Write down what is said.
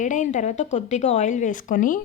వేడైన తర్వాత కొద్దిగా ఆయిల్ వేసుకొని.